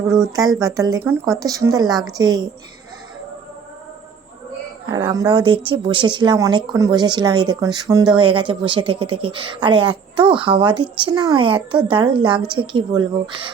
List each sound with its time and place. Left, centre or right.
0.3 s speech: centre
4.9 s speech: centre